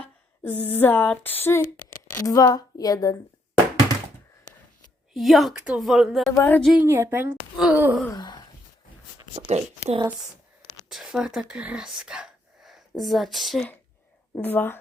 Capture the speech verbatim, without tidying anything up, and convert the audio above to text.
Za trzy, dwa, jeden. Jak to wolne? Bardziej nie pęk. Okej, teraz czwarta kreska. Za trzy, dwa,